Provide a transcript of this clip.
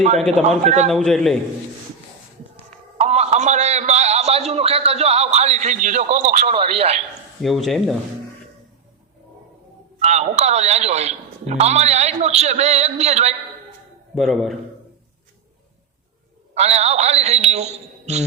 કારણ કે તમારું ખેતર નવું છે એટલે. અમારે આ બાજુનું ખેતર જો હાવ ખાલી થઈ ગયું, જો કોક કોક છોડવા રહ્યા. એવું છે એમ ને? હા, હુંકારો જાજો હોય. અમારી હાઈટ નું જ છે, બે એક દી જ ભાઈ. બરોબર. અને હાવ ખાલી થઈ ગયું.